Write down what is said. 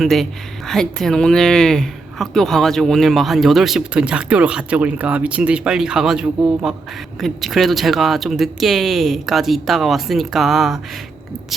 근데 하여튼 오늘 학교 가가지고 오늘 막 한 8시부터 이제 학교를 갔죠. 그러니까 미친 듯이 빨리 가가지고 막 그래도 제가 좀 늦게까지 있다가 왔으니까.